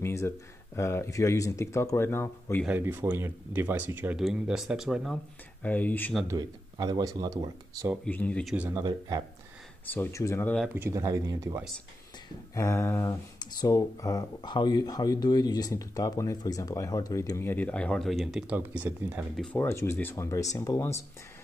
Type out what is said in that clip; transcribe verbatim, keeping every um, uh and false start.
Means that uh, if you are using TikTok right now, or you had it before in your device which you are doing the steps right now, uh, you should not do it. Otherwise it will not work. So you need to choose another app. So choose another app which you don't have it in your device. Uh, so uh, how you how you do it, you just need to tap on it. For example, iHeartRadio, me, I did iHeartRadio and TikTok because I didn't have it before. I choose this one, very simple ones.